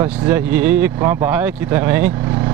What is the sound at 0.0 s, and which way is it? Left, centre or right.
Speech, centre.